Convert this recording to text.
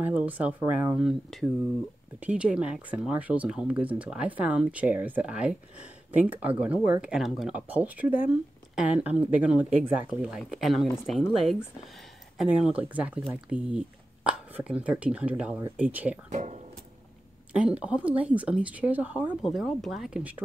My little self around to the TJ Maxx and Marshalls and HomeGoods until I found the chairs that I think are going to work, and I'm going to upholster them, and they're going to look exactly like, and I'm going to stain the legs, and they're going to look exactly like the freaking $1,300 a chair. And all the legs on these chairs are horrible. They're all black and